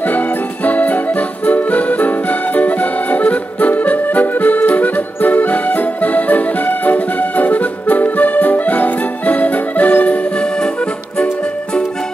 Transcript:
(no speech)